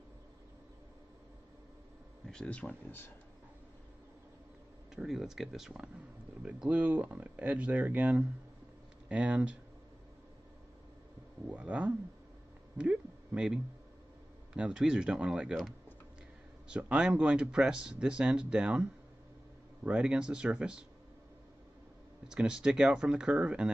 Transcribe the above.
Actually, this one is dirty. Let's get this one. A little bit of glue on the edge there again. And voila. Maybe. Now the tweezers don't want to let go. So I am going to press this end down right against the surface. It's going to stick out from the curve, and